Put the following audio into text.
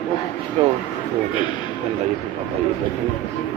Go, kan lai hi pa pai.